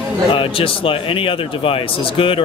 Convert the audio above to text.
Just like any other device, as good